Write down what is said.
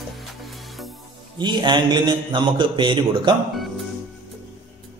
ഈ ആംഗിളിന് നമുക്ക് പേര് കൊടുക്കാം.